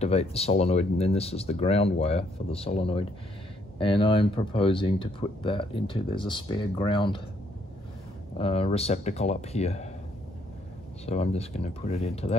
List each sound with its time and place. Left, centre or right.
0.0 s speech: centre
8.4 s speech: centre
11.1 s speech: centre